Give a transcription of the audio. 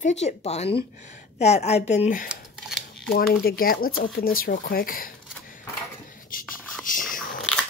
Fidget bun that I've been wanting to get. Let's open this real quick.